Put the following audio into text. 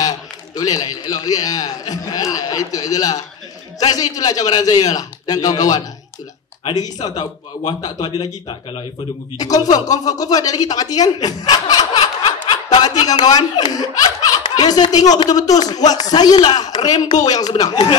Tulislah elok-elok sikit. Alah, itulah. Saya rasa itulah cabaran saya lah dan kawan-kawan lah. Itulah. Ada risau tak watak tu ada lagi tak kalau Eva the Movie 2? Eh, confirm, confirm, confirm ada lagi, tak mati kan? Tak mati, kawan-kawan? Biasa tengok betul-betul, saya lah Rambo yang sebenar.